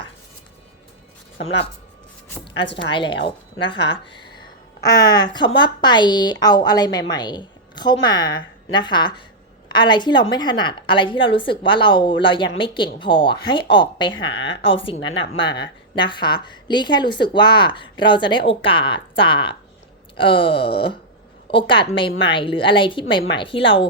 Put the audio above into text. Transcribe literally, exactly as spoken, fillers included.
สำหรับ อันสุดท้ายแล้วนะคะ อ่าคำว่าไปเอาอะไรใหม่ ๆ เข้ามานะคะ อะไรที่เราไม่ถนัดอะไรที่เรารู้สึกว่าเราเรายังไม่เก่งพอให้ออกไปหาเอาสิ่งนั้นมานะคะลี่แค่รู้สึกว่าเราจะได้โอกาสจาก เอ่อ โอกาสใหม่ ๆ หรืออะไรที่ใหม่ ๆ ที่เรา